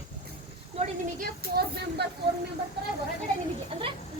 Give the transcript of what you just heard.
ನೋಡಿ, ನಿಮಗೆ four member four member ತರ ಹೊರಗಡೆ ನಿಮಗೆ ಅಂದ್ರೆ.